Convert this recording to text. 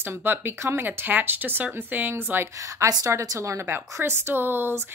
But becoming attached to certain things, like I started to learn about crystals.